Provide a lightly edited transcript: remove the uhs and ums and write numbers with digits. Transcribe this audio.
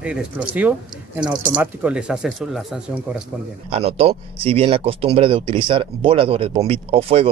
El explosivo, en automático les hacen la sanción correspondiente. Anotó, si bien la costumbre de utilizar voladores, bombitas o fuego.